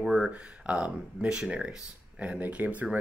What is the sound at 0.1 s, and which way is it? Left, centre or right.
Speech, right.